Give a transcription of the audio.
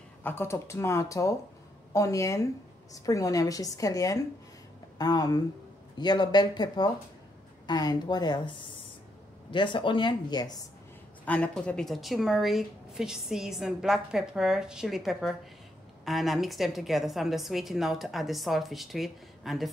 I cut up tomato, onion, spring onion, which is scallion, yellow bell pepper, and what else? Just an onion? Yes. And I put a bit of turmeric, fish season, black pepper, chili pepper, and I mix them together. So I'm just waiting now to add the saltfish to it and the